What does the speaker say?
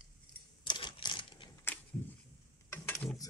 It's